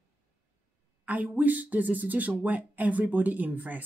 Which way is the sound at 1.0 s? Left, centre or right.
Right.